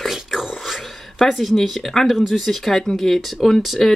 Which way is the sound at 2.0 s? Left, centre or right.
Centre.